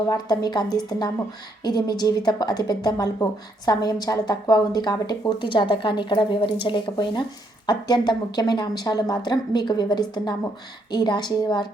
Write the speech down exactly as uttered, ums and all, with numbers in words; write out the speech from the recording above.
వార్త మీకు అందిస్తున్నాము. ఇది మీ జీవితపు అతిపెద్ద మలుపు. సమయం చాలా తక్కువ ఉంది కాబట్టి పూర్తి జాతకాన్ని ఇక్కడ వివరించలేకపోయినా అత్యంత ముఖ్యమైన అంశాలు మాత్రం మీకు వివరిస్తున్నాము. ఈ రాశి వారి.